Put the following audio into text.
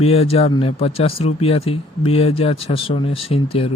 2050 રૂપિયાથી 2670.